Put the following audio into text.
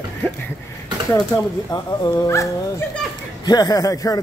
Colonel Thomas, Colonel.